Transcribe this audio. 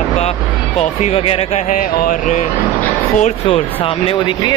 आपका कॉफ़ी वगैरह का है। और फोर्थ फ्लोर सामने वो दिख रही है।